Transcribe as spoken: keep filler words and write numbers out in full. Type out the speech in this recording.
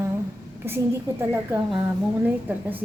Kasi hindi ko talaga uh, monitor kasi.